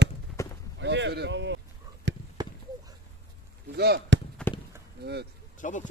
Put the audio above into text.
Aferin. Uza. Evet. Çabuk.